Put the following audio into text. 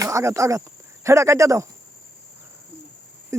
আঘাত আঘাত, হেডা কাটা দাও।